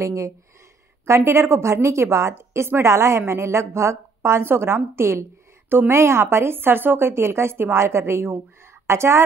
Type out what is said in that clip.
लेंगे। कंटेनर को भरने के बाद इसमें डाला है मैंने लगभग 500 ग्राम तेल। तो मैं यहाँ पर इस सरसों के तेल का इस्तेमाल कर रही हूँ। अचार।